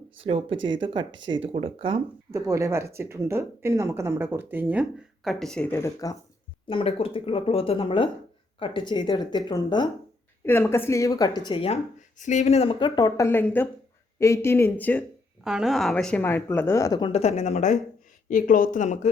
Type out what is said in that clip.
Slope ചെയ്ത് cut ചെയ്ത് കൊടുക്കാം. ഇതുപോലെ വരച്ചിട്ടുണ്ട്. ഇനി നമുക്ക് നമ്മുടെ കുർത്തിഞ്ഞ് കട്ട് ചെയ്തെടുക്കാം. നമ്മുടെ കുർത്തിക്കുള്ള ക്ലോത്ത് നമ്മൾ കട്ട് ചെയ്തെടുത്തിട്ടുണ്ട്. ഇനി നമുക്ക് സ്ലീവ് കട്ട് ചെയ്യാം. സ്ലീവിന് നമുക്ക് total length 18 inch ആണ് ആവശ്യമായിട്ടുള്ളത്. അതുകൊണ്ട് തന്നെ നമ്മുടെ ഈ ക്ലോത്ത് നമുക്ക്